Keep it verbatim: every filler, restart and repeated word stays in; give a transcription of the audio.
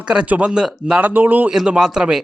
ചുമന്ന് നടന്നോളൂ എന്ന് മാത്രമേ.